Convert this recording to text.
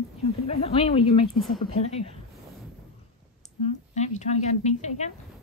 You want to put it back that way, or are you making yourself a pillow? No, you're trying to get underneath it again?